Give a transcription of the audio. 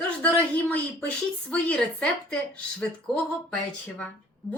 Тож, дорогі мої, пишіть свої рецепти швидкого печива.